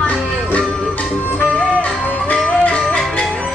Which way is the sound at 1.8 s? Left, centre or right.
Left.